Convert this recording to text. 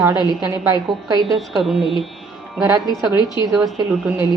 धाड आली. त्याने बायको कैदच करून नेली. घरातली सगळी चीजवस्तू लुटून नेली.